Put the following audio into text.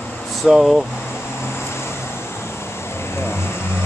So,